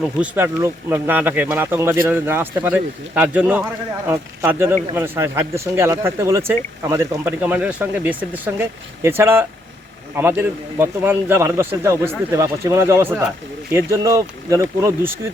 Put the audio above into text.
ঘুষপ্যাট লোক না ডাকে, মানে আতঙ্কবাদীরা না আসতে পারে, তার জন্য মানে সাহেবদের সঙ্গে অ্যালার্ট থাকতে বলেছে, আমাদের কোম্পানি কমান্ডারের সঙ্গে, বিএসএফদের সঙ্গে। এছাড়া আমাদের বর্তমান যা ভারতবর্ষের যা অবস্থিতি বা পশ্চিমবাংলার যা অবস্থা, এর জন্য যেন কোনো দুষ্কৃত।